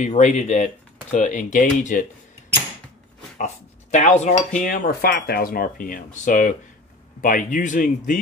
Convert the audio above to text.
Be rated at to engage at 1,000 RPM or 5,000 RPM. So by using